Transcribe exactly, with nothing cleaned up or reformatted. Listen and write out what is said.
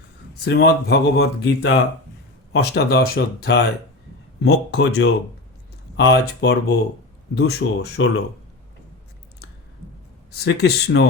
শ্রীমদ্ ভগবদ্ গীতা অষ্টাদশ অধ্যায় মোক্ষযোগ, আজ পর্ব দুশো ষোলো। শ্রীকৃষ্ণ।